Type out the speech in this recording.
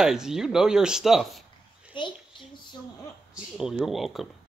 You know your stuff. Thank you so much. Oh, you're welcome.